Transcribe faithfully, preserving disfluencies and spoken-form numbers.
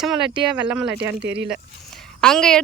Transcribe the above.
மல்லாட்டியா வெள்ளை மல்லாட்டியான்னு தெரியல. அங்கே.